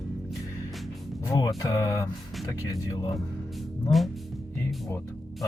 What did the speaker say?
Вот, таке діло. Ну і вот.